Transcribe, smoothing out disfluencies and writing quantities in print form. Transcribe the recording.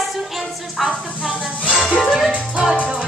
Who answers a cappella.